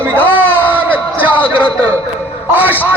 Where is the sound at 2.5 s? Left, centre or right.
Right.